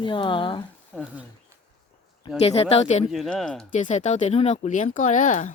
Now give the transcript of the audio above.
Ces txhais tau tias hnub no kuv liab koj lawm.